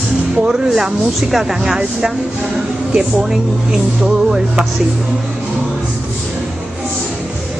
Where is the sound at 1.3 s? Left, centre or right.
Centre.